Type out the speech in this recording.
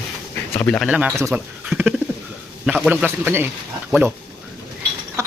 Sa kabila ka na lang ha, kasi mas walong plastic yung kanya eh. Walo.